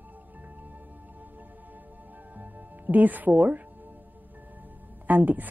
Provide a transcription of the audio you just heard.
These four and these.